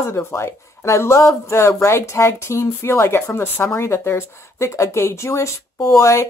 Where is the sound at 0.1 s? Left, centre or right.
Left.